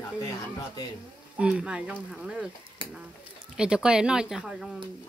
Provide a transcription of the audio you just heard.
Ừ. Mà rong hẳn nữa. Cái cho coi nó cho.